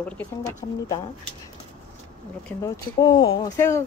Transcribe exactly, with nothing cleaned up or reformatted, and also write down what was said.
그렇게 생각합니다. 이렇게 넣어주고 새.